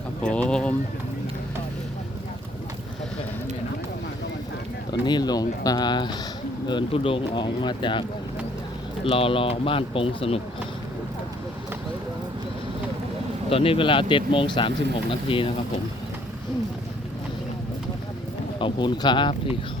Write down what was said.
ครับผม ตอนนี้หลวงตา เดินธุดงค์ออกมาจาก รอรอบ้านปงสนุก ตอนนี้เวลา7:36 นาทีนะครับผม ขอบคุณครับที่